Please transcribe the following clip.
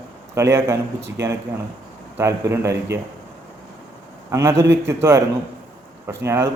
കളിയാക്കാനും പുച്ഛിക്കാനൊക്കെയാണ് താല്പര്യം ഉണ്ടായിരിക്കുക. അങ്ങനത്തെ ഒരു വ്യക്തിത്വമായിരുന്നു. പക്ഷെ ഞാനത്.